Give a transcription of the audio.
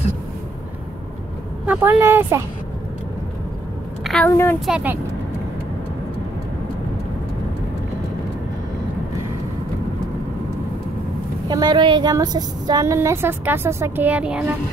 Ma, ponle ese. A 1 7. Ya mero llegamos, están en esas casas aquí, Ariana.